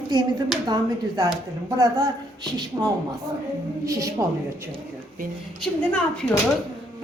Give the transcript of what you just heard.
Desteğimizi buradan bir düzeltelim. Burada şişme olmasın. Şişme oluyor çünkü. Şimdi ne yapıyoruz?